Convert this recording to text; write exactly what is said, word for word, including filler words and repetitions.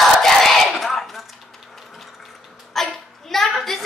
Devin! I knocked this.